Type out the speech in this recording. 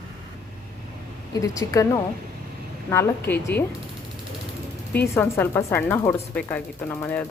ಇದು chicken 4 KG. Piece ಒಂದು ಸ್ವಲ್ಪ ಸಣ್ಣ ಹೊಡಿಸ್ಬೇಕಾಗಿತ್ತು ನಮ್ಮ ಮನೆಯವ್ರದ್ದು.